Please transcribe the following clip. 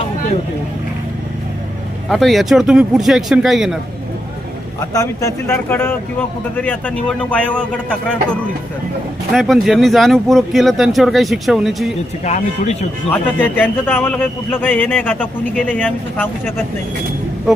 आता याच्यावर तुम्ही पुढची ॲक्शन काय घेणार? आता आम्ही तहसीलदारकडं किंवा कुठेतरी आता निवडणूक आयोगाकडे तक्रार करू सर. नाही, पण ज्यांनी जाणीवपूर्वक केलं त्यांच्यावर काही शिक्षा होण्याची? आम्ही थोडी शोधतो. आता ते त्यांचं तर आम्हाला काही कुठलं काही हे नाही का, आता कुणी केलं हे आम्ही तर सांगू शकत नाही.